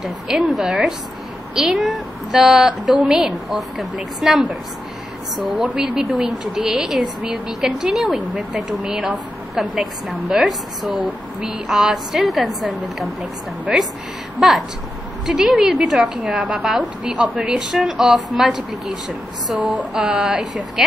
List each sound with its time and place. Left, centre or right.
0.0 s a woman's voice: centre
5.8 s a woman's voice: centre
15.2 s a woman's voice: centre
19.6 s a woman's voice: centre